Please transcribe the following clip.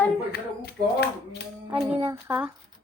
อันนี้นะคะ